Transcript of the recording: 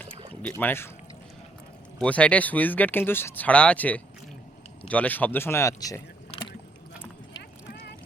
মানে ও সাইডে switch gate কিন্তু ছাড়া আছে, জলের শব্দ শোনা যাচ্ছে।